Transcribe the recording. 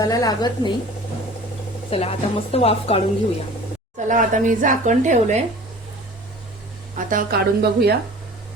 लागत नाही. चला, आता मस्त वाफ काढून घेऊया. चला, आता मी झाकण ठेवलंय, आता काढून बघूया.